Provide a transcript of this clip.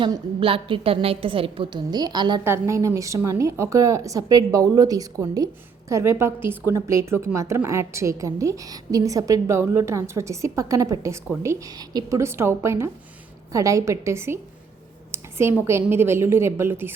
Black tea turn అయితే సరిపోతుంది. అలా టర్న్ అయిన మిశ్రమాన్ని ఒక సపరేట్ బౌల్లో తీసుకోండి. కరివేపాకు తీసుకున్న ప్లేట్లోకి మాత్రం యాడ్ చేయకండి. దీన్ని సపరేట్ బౌల్లో ట్రాన్స్ఫర్ చేసి పక్కన పెట్టేసుకోండి. ఇప్పుడు స్టవ్ పైన కడాయి పెట్టేసి సేమ్ ఒక 8 వెల్లుల్లి రెబ్బలు.